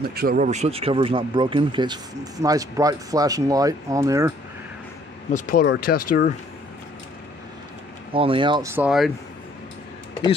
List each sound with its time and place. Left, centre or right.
0.1 s speech: right; by 4.3 s centre
5.3 s speech: left
8.1 s speech: right; by 9.1 s centre